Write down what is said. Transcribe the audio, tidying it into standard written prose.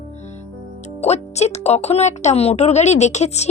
ক্বচিৎ কখনো একটা মোটর গাড়ি দেখেছি।